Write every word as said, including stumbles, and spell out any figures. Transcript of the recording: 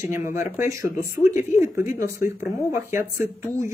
В Р П щодо суддів, і, відповідно, в своїх промовах я цитую.